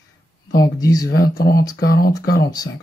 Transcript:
Donc 10, 20, 30, 40, 45.